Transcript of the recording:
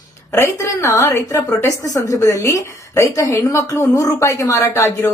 ರೈತರ ಪ್ರೊಟೆಸ್ಟ್ ಸಂದರ್ಭದಲ್ಲಿ ರೈತ ಹೆಣ್ಮಕ್ಳು 100 ರೂಪಾಯಿಗೆ ಮಾರಾಟ ಆಗಿರೋ.